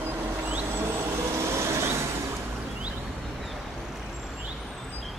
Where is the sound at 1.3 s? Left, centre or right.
Right.